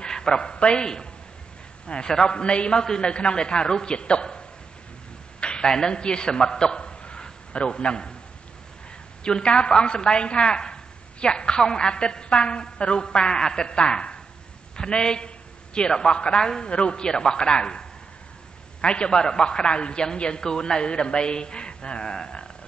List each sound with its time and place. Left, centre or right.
0.0 s speech: left
1.9 s a woman's voice: left
5.4 s a sound: left
5.7 s a man's voice: left
9.2 s a woman's voice: left
13.7 s a woman's voice: left
17.0 s a man's voice: left